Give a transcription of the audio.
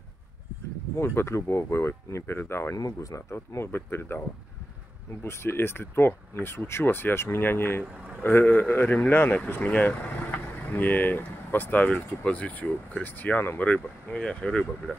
Может быть, любовь была, не передала, не могу знать. А вот, может быть, передала. Ну, пусть, если то не случилось, я ж меня не римляне, пусть меня не поставили в ту позицию крестьянам рыба. Ну, я же рыба, бля.